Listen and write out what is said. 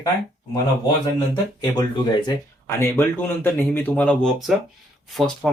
काय? तुम्हाला वॉज आणि नंतर एबल टू घ्यायचंय आणि एबल टू नंतर नेहमी तुम्हाला वर्बचं फर्स्ट फॉर्म.